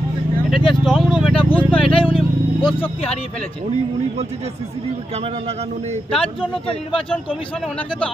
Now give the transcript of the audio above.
এটা যে strong room, এটা বুথ নয়, এটাই উনি বোধ শক্তি হারিয়ে ফেলেছে। উনি বলছে যে সিসিটিভি ক্যামেরা লাগানো নেই। তার জন্য তো নির্বাচন কমিশনে ওনাকে তো।